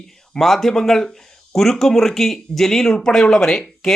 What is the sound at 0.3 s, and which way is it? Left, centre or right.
Speech, centre.